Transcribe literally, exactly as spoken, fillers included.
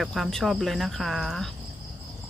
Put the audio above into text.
ความชอบเลยนะคะ